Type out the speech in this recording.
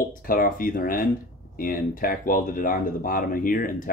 Cut off either end and tack welded it onto the bottom of here and